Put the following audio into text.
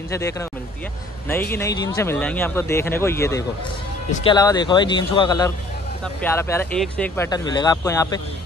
जीन्सें देखने को मिलती है, नई की नई जीन्सें मिल जाएंगी आपको देखने को। ये देखो, इसके अलावा देखो भाई जीन्सों का कलर कितना प्यारा प्यारा, एक से एक पैटर्न मिलेगा आपको यहाँ पे।